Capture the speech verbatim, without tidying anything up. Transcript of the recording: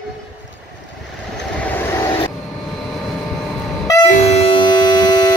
(no speech)